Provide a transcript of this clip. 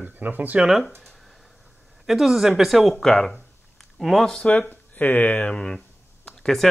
Que no funciona. Entonces empecé a buscar MOSFET que sean.